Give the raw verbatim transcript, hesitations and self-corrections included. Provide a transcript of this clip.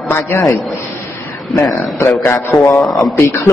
បាច់ហើយណា ត្រូវការធម៌អំពីខ្លួន។